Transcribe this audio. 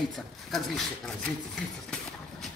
Как злишься? Давай, злиться, злиться.